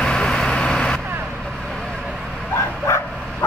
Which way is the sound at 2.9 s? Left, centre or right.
Left.